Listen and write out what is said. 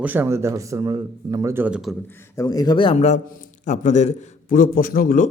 অবশ্যই আমাদের দেওয়া হোয়াটসঅ্যাপ নাম্বারে যোগাযোগ করবেন এবং এইভাবে আমরা আপনাদের পুরো প্রশ্নগুলো।